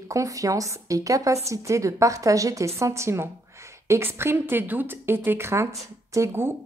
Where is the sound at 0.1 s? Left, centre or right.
Right.